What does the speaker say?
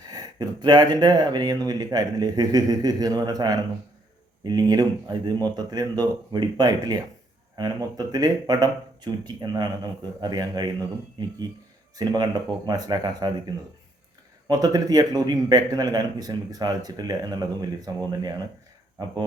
പൃഥ്വിരാജിന്റെ അഭിനയമൊന്നും വലിയ കാര്യമില്ല എന്ന് പറഞ്ഞ സാധനമൊന്നും ഇല്ലെങ്കിലും ഇത് മൊത്തത്തിൽ എന്തോ വെടിപ്പായിട്ടില്ല. അങ്ങനെ മൊത്തത്തിൽ പടം ചൂറ്റി എന്നാണ് നമുക്ക് അറിയാൻ കഴിയുന്നതും എനിക്ക് സിനിമ കണ്ടപ്പോൾ മനസ്സിലാക്കാൻ സാധിക്കുന്നതും. മൊത്തത്തിൽ തിയേറ്ററിൽ ഒരു ഇമ്പാക്റ്റ് നൽകാനും ഈ സിനിമയ്ക്ക് സാധിച്ചിട്ടില്ല എന്നുള്ളതും വലിയൊരു സംഭവം തന്നെയാണ്. അപ്പോൾ.